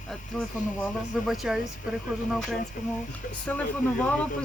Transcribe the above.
Телефонувало, вибачаюсь, переходжу на українську мову. Телефонувало.